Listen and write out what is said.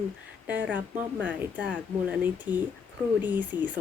ได้รับมอบหมายจากมูลนิธิครูดีศรีโส